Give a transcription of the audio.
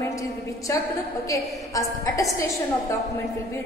Will be checked. Okay, attestation of document will be.